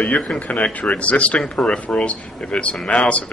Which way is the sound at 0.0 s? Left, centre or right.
Centre.